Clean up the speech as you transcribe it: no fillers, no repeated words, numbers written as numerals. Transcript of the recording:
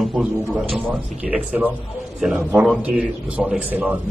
Impose au gouvernement, ce qui est excellent, c'est la volonté de son Excellence.